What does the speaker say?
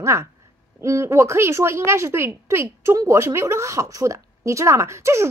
啊，我可以说应该是对中国是没有任何好处的，你知道吗？就是。